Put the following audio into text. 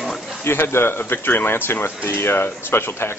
You had a victory in Lansing with the special tax.